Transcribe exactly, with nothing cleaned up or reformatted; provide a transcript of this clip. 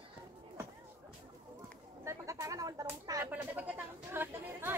Pagkatangan ako tarong. Pagkatangan.